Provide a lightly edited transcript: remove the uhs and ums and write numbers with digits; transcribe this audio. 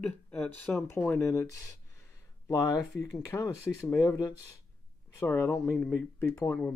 At some point in its life. You can kind of see some evidence. Sorry, I don't mean to be pointing with